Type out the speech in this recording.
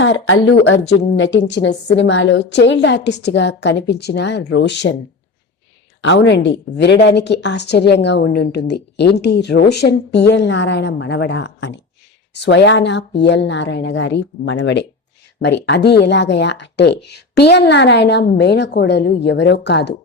అల్లు అర్జున్ నటించిన సినిమాలో child artist గా కనిపించిన రోషన్. అవునండి, వినడానికి ఆశ్చర్యంగా ఉండుంటుంది, ఏంటి రోషన్ పిఎల్ నారాయణ మనవడా అని. స్వయాన పిఎల్ నారాయణ గారి మనవడే. మరి అది ఎలాగయా అంటే పిఎల్ నారాయణ మేనకోడలు ఎవరో కాదు,